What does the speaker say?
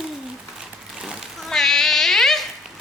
หมา